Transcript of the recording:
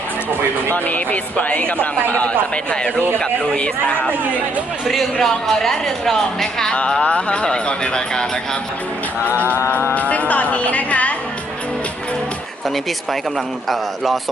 ตอนนี้พี่สไปร์กำลังจะไปถ่ายรูปกับลุยส์นะครับ เรืองรองออร่าเรืองรองนะคะ อ่า พิธีกรในรายการนะครับ อ่า ซึ่งตอนนี้นะคะ ตอนนี้พี่สไปซ์กำลังรอส่ง